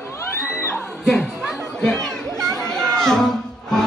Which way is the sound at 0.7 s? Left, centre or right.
Centre.